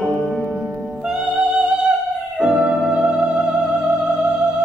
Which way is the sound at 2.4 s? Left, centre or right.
Centre.